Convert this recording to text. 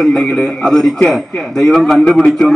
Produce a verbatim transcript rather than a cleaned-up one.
ഉണ്ടെങ്കിൽ അതൊരിക്കൽ ദൈവം കണ്ടുപിടിക്കും.